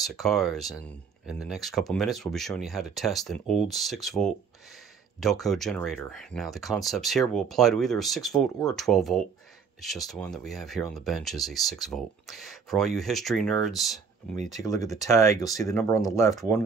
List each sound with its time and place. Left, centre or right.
0.0 s speech: centre
14.3 s speech: right
14.6 s speech: centre
15.7 s speech: centre